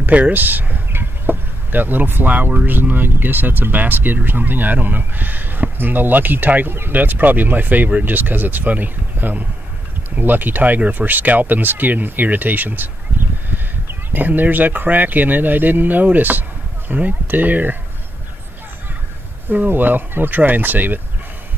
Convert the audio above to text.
Paris. Got little flowers, and I guess that's a basket or something. I don't know. And the Lucky Tiger, that's probably my favorite just because it's funny. Lucky Tiger for scalp and skin irritations. And there's a crack in it I didn't notice. Right there. Oh well, we'll try and save it.